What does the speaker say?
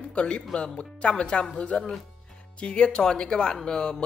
Clip là 100% hướng dẫn chi tiết cho những cái bạn.